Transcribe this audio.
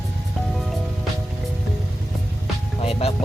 Okay,